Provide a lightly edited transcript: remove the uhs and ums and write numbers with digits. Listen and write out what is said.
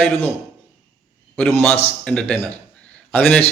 ആയിരുന്നു ഒരു mass entertainer. അതിനുശേഷം.